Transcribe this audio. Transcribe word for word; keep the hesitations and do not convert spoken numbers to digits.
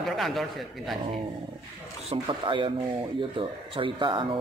Kantor-kantor sih instansi. Oh, sempet aya nu ieu tuh cerita anu.